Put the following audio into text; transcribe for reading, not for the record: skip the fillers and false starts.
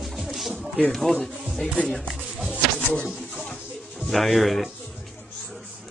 Here, hold it. Make video. Now you're in it.